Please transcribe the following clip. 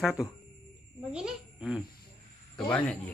Satu. Begini? Kebanyak ji.